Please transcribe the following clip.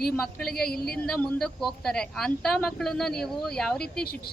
ಈ ಮಕ್ಕಳಿಗೆ ಇಲ್ಲಿಂದ ಮುಂದಕ್ಕೆ ಹೋಗ್ತಾರೆ. ಅಂಥ ಮಕ್ಕಳನ್ನ ನೀವು ಯಾವ ರೀತಿ ಶಿಕ್ಷಣ.